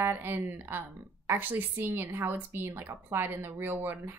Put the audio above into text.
And actually seeing it and how it's being like applied in the real world and